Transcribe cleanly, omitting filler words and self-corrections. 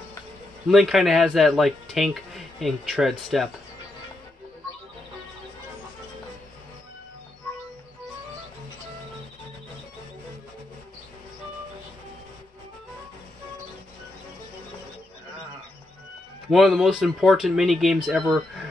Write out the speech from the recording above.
Link kind of has that, like, tank and tread step. One of the most important mini games ever